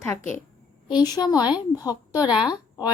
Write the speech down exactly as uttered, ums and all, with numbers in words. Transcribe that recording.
থাকে। এই সময় ভক্তরা।